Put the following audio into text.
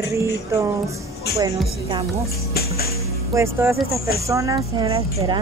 Perritos. Bueno, sigamos. Pues todas estas personas tienen la esperanza.